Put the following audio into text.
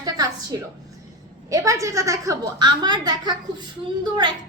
একটা কাজ ছিল। এবার যেটা দেখাবো, আমার দেখা খুব সুন্দর।